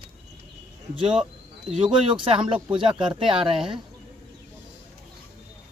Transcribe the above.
जो युगों युग से हम लोग पूजा करते आ रहे हैं।